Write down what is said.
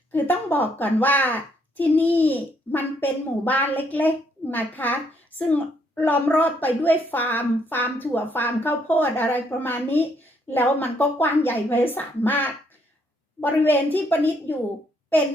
คือต้องบอกก่อนว่าที่นี่มันเป็นหมู่บ้านเล็กๆนะคะ ซึ่งล้อมรอบไปด้วยฟาร์ม ฟาร์มถั่วฟาร์มข้าวโพดอะไรประมาณนี้ แล้วมันก็กว้างใหญ่ไพศาลมาก บริเวณที่ปนิดอยู่เป็น